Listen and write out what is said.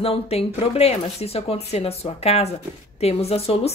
Não tem problema, se isso acontecer na sua casa, temos a solução.